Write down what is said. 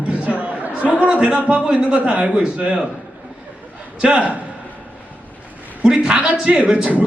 속으로 대답하고 있는 거 다 알고 있어요. 자, 우리 다 같이 외쳐볼게요.